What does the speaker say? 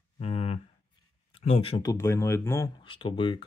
Ну, в общем, тут двойное дно, чтобы